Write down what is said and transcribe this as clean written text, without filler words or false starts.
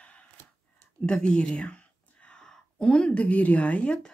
Доверие. Он доверяет.